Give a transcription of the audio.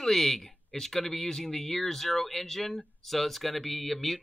League. It's going to be using the Year Zero engine, so it's going to be a Mutant.